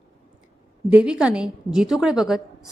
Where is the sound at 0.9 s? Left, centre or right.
Centre.